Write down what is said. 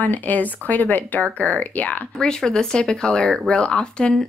One is quite a bit darker. Yeah, reach for this type of color real often.